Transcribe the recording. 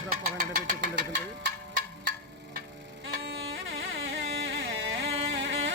சிறப்பாக நடைபெற்றுக் கொண்டிருக்கின்றது.